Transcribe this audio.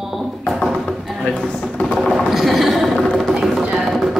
I don't know. Thanks, Jen.